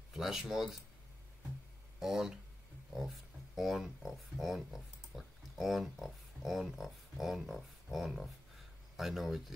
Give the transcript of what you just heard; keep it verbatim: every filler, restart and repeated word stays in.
Flash mode, on, off, on, off, on, off, fuck, on, off, on, off, on, off, on, off. I know it.